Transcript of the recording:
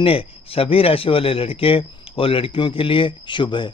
सभी राशि वाले लड़के और लड़कियों के लिए शुभ है।